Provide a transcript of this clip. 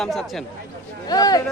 দাম চাচ্ছেন?